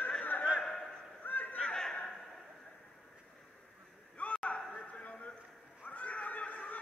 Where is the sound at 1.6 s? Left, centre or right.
Centre.